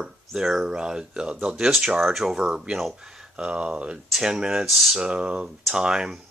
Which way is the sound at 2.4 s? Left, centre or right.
Centre.